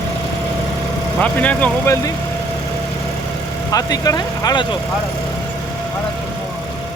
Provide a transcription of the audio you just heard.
માપી નાખ્યો મોબાઈલથી. હાથી કડે 6.5. 6.5.